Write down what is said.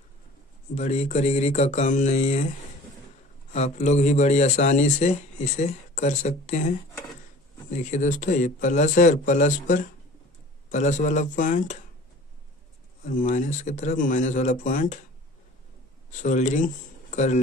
बड़ी कारीगरी का काम नहीं है, आप लोग भी बड़ी आसानी से इसे कर सकते हैं। देखिए दोस्तों, ये प्लस है और प्लस पर प्लस वाला पॉइंट और माइनस की तरफ माइनस वाला पॉइंट सोल्डरिंग कर।